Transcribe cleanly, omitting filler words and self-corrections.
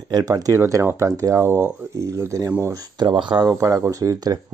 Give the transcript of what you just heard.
El partido lo tenemos planteado y lo teníamos trabajado para conseguir tres.